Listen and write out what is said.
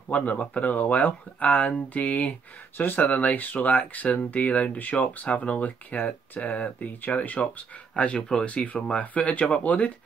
One of them up in a little while, and so just had a nice relaxing day around the shops, having a look at the charity shops, as you'll probably see from my footage I've uploaded.